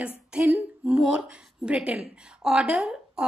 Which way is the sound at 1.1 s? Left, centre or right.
Right.